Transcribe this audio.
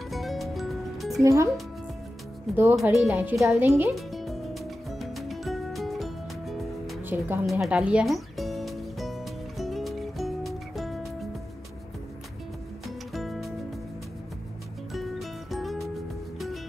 इसमें हम 2 हरी इलायची डाल देंगे। छिलका हमने हटा लिया है।